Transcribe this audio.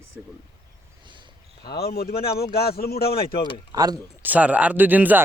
ইচ্ছে করলে। ফাওয়ার মধ্যে মানে আমার গাছ হলে মুঠা বানাইতে হবে। আর স্যার আর 2 দিন যাক।